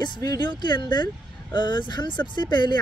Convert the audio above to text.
इस वीडियो के अंदर हम सबसे पहले